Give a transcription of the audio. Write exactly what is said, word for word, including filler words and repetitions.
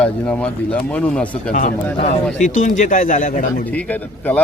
राजीनामा दिला म्हणून असं त्यांचं म्हणणं आहे. तिथून जे काय झाल्या घडामोडी. ठीक आहे ना, त्याला.